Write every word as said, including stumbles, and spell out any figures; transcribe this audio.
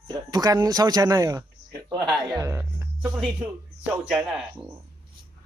Bukan saujana ya. Wah ya. Seperti itu saujana.